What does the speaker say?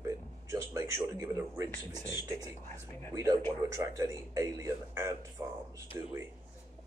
Bin. Just make sure to give it a rinse if it's sticky. We don't want to attract any alien ant farms, do we?